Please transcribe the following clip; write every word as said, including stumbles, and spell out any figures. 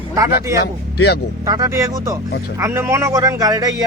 Tata Tiago. Tiago. Tata Tiago তো। আচ্ছা। আপনি মনে করেন গাড়িটা।